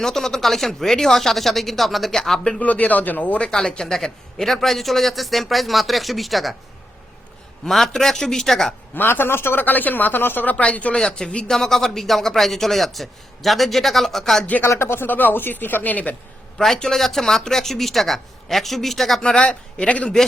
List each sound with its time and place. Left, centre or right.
0.0 s a man's voice: centre
2.6 s speech: left
3.5 s a man's voice: centre
7.6 s a man's voice: centre
9.0 s speech: left
10.9 s a man's voice: centre
14.7 s speech: left
15.0 s speech: left
16.6 s a man's voice: centre
19.2 s a man's voice: centre